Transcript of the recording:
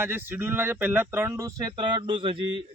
જે શિડ્યુલના જે પહેલા ત્રણ ડોઝ છે, ત્રણ ડોઝ હજી.